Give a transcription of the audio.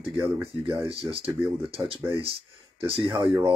Together with you guys just to be able to touch base, to see how you're all.